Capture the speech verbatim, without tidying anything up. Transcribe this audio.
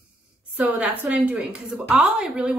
So that's what I'm doing, because all I really